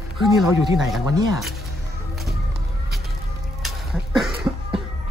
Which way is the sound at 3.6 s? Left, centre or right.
Centre.